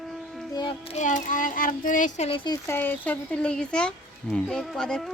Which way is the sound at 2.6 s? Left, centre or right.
Left.